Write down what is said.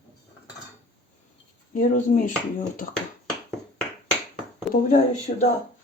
І розмішую отако. Добавляю сюди.